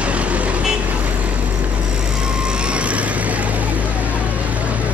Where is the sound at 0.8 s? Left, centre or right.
Right.